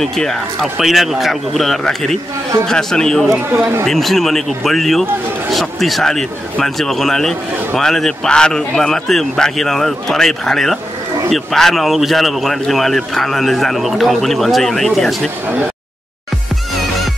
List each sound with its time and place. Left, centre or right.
0.0 s speech: centre
0.7 s a man's voice: centre